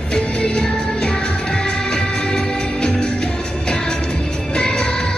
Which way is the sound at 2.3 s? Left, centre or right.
Left.